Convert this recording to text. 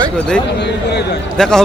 করে দেই। দেখা হবে।